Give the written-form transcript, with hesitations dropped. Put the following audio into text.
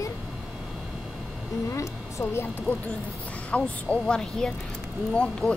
So we have to go to the house over here, not go.